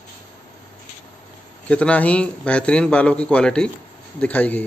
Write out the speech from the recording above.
कितना ही बेहतरीन बालों की क्वालिटी दिखाई गई।